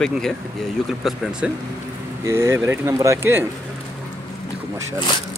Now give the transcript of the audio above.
Packing है, ये eucalyptus plants है। ये वैरायटी नंबर आके देखो माशाल्लाह।